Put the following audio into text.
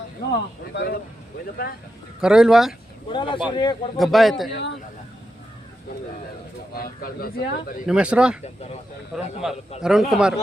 ಕರು ಇಲ್ವಾ? ಗಬ್ಬ ಐತೆ. ನಿಮ್ಮ ಹೆಸರು? ಅರುಣ್ ಕುಮಾರ್. ಅರುಣ್ ಕುಮಾರ್.